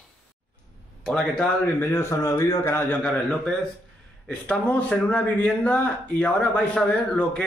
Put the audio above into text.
Hola, ¿qué tal? Bienvenidos a un nuevo vídeo del canal Joan Carles López. Estamos en una vivienda y ahora vais a ver lo que